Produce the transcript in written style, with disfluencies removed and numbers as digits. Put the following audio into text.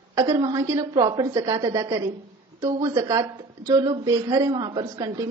अगर वहाँ के लोग प्रॉपर ज़कात अदा करें तो वो ज़कात, जो लोग बेघर हैं वहाँ पर उस कंट्री।